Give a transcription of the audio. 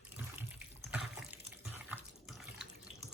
(no speech)